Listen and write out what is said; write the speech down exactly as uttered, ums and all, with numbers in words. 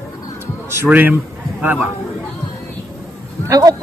Shrimp. Ano ba? Ang.